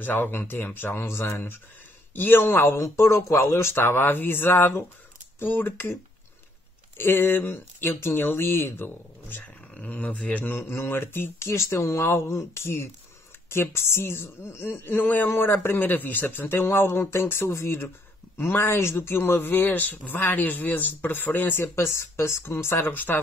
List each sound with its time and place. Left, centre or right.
0.0 s speech: left
2.1 s speech: left
2.6 s speech: left
3.8 s speech: left
7.0 s speech: left
9.4 s speech: left
10.5 s speech: left
11.4 s speech: left
11.7 s speech: left
16.4 s speech: left
21.7 s speech: left
22.8 s speech: left